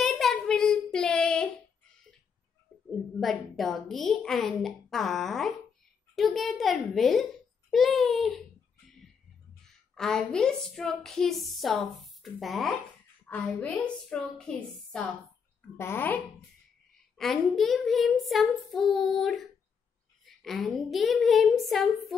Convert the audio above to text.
Together will play. But doggy and I together will play. I will stroke his soft back. I will stroke his soft back and give him some food. And give him some food.